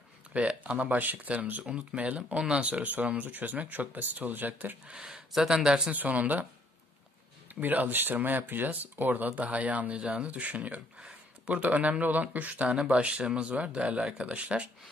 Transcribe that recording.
Ve ana başlıklarımızı unutmayalım. Ondan sonra sorumuzu çözmek çok basit olacaktır. Zaten dersin sonunda bir alıştırma yapacağız. Orada daha iyi anlayacağınızı düşünüyorum. Burada önemli olan 3 tane başlığımız var değerli arkadaşlar.